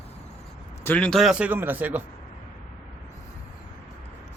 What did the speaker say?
전륜 타이어 새 겁니다. 새 거.